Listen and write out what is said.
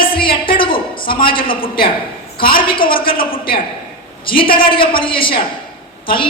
శ్రీ అట్టడుగు సమాజంలో పుట్టాడు, కార్మిక వర్గంలో పుట్టాడు, జీతగాడిగా పనిచేశాడు. తల్లి.